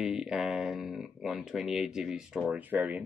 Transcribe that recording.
and 128 GB storage variant.